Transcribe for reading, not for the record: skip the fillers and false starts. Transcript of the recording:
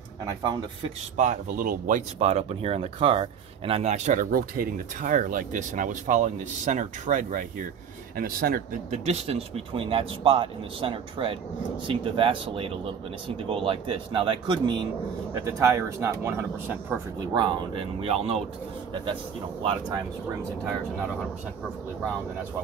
And I found a fixed spot of a little white spot up in here on the car, and then I started rotating the tire like this, and I was following this center tread right here. And the distance between that spot and the center tread seemed to vacillate a little bit, and it seemed to go like this. Now that could mean that the tire is not 100% perfectly round, and we all know that that's, you know, a lot of times rims and tires are not 100% perfectly round, and that's why